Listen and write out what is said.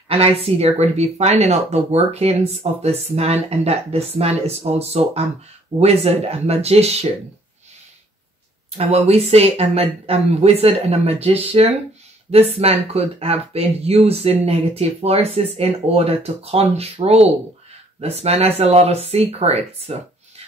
And I see they're going to be finding out the workings of this man, and that this man is also a wizard, a magician. And when we say a wizard and a magician, this man could have been using negative forces in order to control. This man has a lot of secrets.